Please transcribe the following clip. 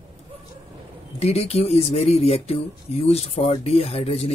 DDQ is very reactive, used for dehydrogenation.